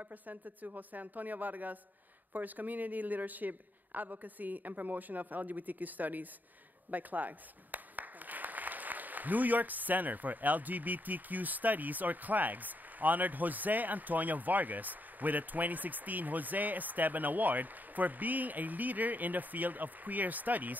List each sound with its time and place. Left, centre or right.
0.0 s speech: right